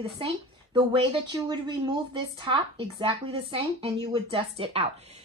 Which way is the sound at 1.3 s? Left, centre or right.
Centre.